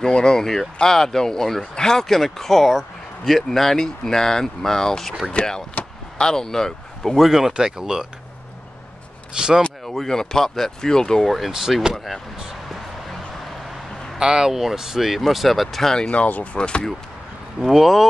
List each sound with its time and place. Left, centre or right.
0.0 s speech: centre
9.3 s speech: centre
9.8 s speech: centre
11.2 s speech: centre
14.1 s speech: centre
16.1 s speech: left
16.5 s speech: centre
17.6 s speech: centre